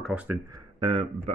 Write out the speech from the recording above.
Costing, but